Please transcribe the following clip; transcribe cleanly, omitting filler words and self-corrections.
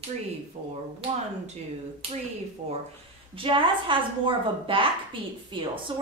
3, 4, 1, 2, 3, 4. Jazz has more of a backbeat feel. So